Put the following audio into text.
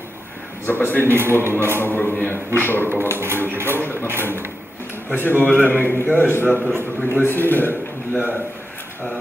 За последние годы у нас на уровне высшего руководства были очень хорошие отношения. Спасибо, уважаемый Игорь Николаевич, за то, что пригласили для